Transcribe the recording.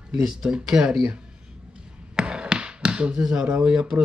Listo, ahí quedaría. Entonces ahora voy a